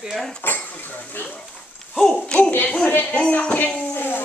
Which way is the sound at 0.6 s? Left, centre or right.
Left.